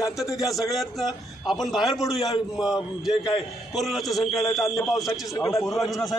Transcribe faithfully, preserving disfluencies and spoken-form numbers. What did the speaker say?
शांततेत या सगळ्यातनं आपण बाहेर पडू. या म- जे काय कोरोनाचं संकट आहे, अन्य पावसाचे संकट आहे.